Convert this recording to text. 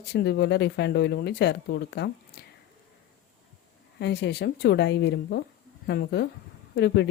ഇതുപോലെ റിഫൈൻഡ് ഓയിലും കൂടി ചേർത്ത് കൊടുക്കാം. അതിനുശേഷം ചൂടായി വരുമ്പോൾ നമുക്ക് ഒരു പിടി.